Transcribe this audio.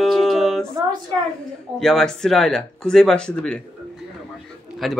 Hoş geldiniz. Yavaş sırayla. Kuzey başladı bile. Hadi.